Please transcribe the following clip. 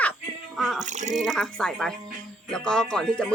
นี่นะคะ ใส่ไป แล้วก็ก่อนที่จะ